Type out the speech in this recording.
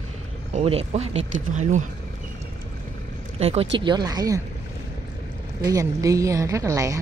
Ôi đẹp quá, đẹp tuyệt vời luôn. Đây có chiếc vỏ lãi nha. Để dành đi rất là lẹ.